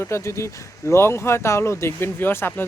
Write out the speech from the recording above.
যদি লং হয় তাহলেও দেখবেন ভিউয়ার্স। আপনাদের।